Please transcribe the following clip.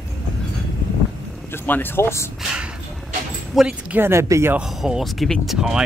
Just mind this horse. Well, it's gonna be a horse, give it time.